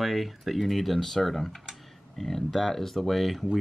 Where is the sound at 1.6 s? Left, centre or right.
Centre.